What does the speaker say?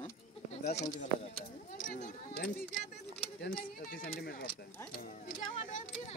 10 inch का लगाता है। 10 सेंटीमीटर होता है।